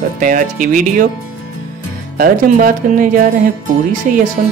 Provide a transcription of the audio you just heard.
करते हैं आज की वीडियो। आज हम बात करने जा रहे हैं पुरी से यशवंतपुर।